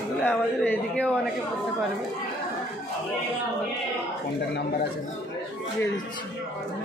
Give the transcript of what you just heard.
এগুলো আমাদের এদিকেও অনেকে পড়তে পারবে। কন্ট্যাক্ট নাম্বার আছে? দিয়ে দিচ্ছি।